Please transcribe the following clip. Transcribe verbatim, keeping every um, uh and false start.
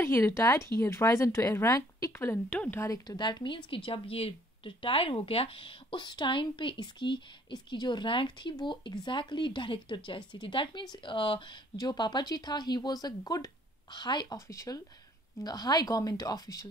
He retired, he had risen to a rank equivalent to director. That means कि जब ये retire हो गया, उस टाइम पे इसकी इसकी जो रैंक थी, वो एग्जैक्टली डायरेक्टर जैसी थी। That means जो पापा जी था, he was a good high official, high government official.